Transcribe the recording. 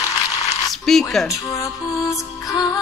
Speaker.